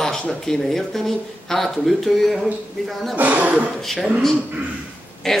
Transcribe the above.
Kéne érteni, hátul ütője, hogy mivel nem van mögötte semmi,